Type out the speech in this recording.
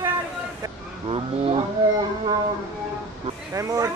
Taimur.